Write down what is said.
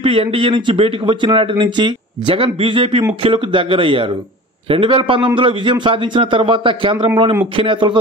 NDA నుంచి బయటకు వచ్చిన నాటి నుంచి జగన్ బీజేపీ ముఖ్యులకు దగ్గరయ్యారు. 2019లో విజయం సాధించిన తర్వాత కేంద్రంలోని ముఖ్య నేతలతో